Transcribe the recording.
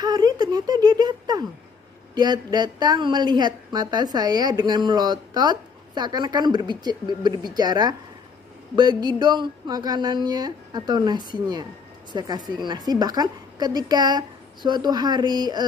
Hari ternyata dia datang. Dia datang melihat mata saya dengan melotot, seakan-akan berbicara, bagi dong makanannya atau nasinya. Saya kasih nasi. Bahkan ketika suatu hari